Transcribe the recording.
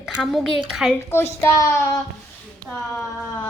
감옥에 갈 것이다. 아.